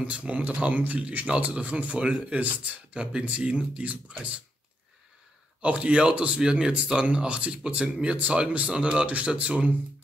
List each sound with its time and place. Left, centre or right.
0.0 s speech: right
1.2 s speech: right
5.6 s speech: right